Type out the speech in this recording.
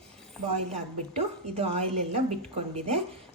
Boil ಆಗಿಬಿಟ್ಟು ಇದು ಆಯಿಲೆಲ್ಲ ಬಿಟ್ಕೊಂಡಿದೆ.